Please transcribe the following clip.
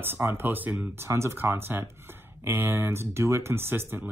On posting tons of content and do it consistently.